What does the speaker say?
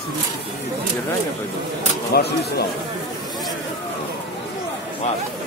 Задержание пойдут? Марш Ислам. Марш.